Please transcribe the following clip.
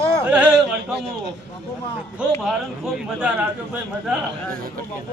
અરે વળગામો ખૂબ હારણ, ખૂબ મજા રાજુભાઈ, મજા.